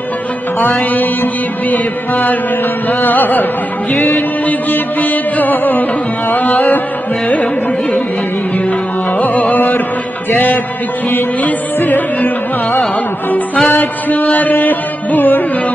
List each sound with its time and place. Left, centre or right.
0.6 s music: left
9.2 s music: left
13.7 s music: left